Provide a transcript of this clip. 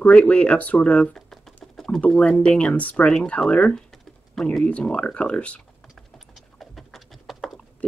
Great way of sort of blending and spreading color when you're using watercolors.